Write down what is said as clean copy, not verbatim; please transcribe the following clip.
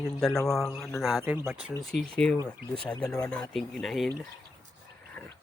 Yung dalawang ano natin, batch ng sisiw, doon sa dalawa nating inahin.